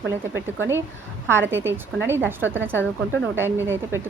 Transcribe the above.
అయితే పెట్టుకొని హారతి అయితే ఇచ్చుకున్నాడు. ఇది అష్టోత్తరం చదువుకుంటూ 108 అయితే.